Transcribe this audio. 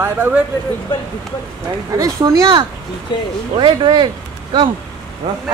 Bye bye, wait wait. अरे Sonia, wait wait, कम।